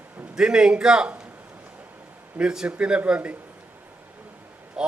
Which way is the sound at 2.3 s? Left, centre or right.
Centre.